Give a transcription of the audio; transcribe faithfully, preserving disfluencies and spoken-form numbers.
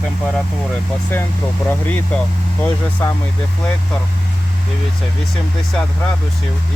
Температури по центру, прогріто, той же самий дефлектор. Дивіться, вісімдесят градусів.